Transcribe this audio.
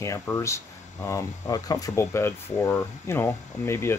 Campers. A comfortable bed for, you know, maybe a